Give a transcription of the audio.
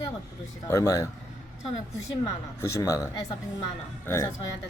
가격을 부르시더라고요. 얼마예요? 처음엔 90만 90만 원. 원에서 100만 원. 그래서 네. 저희한테.